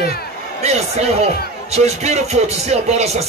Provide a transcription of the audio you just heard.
Ne yɛsɛe hɔ. So it's beautiful to see our brothers and